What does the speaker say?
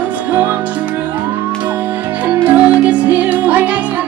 Come true. And August here. Oy guys,